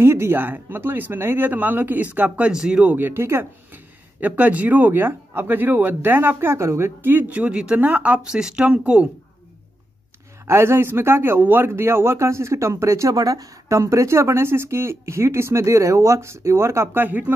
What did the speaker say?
नहीं दिया है, मतलब इसमें नहीं दिया तो मान लो कि इसका आपका जीरो हो गया, ठीक है, आपका जीरो हो गया, आपका जीरो हुआ। Then आप क्या करोगे कि जो जितना आप सिस्टम को एज इसमें क्या किया, वर्क दिया, वर्क कहाँ से इसका टेम्परेचर बढ़ा, टेम्परेचर बढ़ने से इसकी हीट इसमें दे रहे हो, वर्क आपका हीट में।